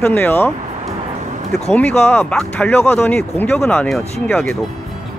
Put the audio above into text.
잡혔네요. 근데 거미가 막 달려가더니 공격은 안 해요. 신기하게도.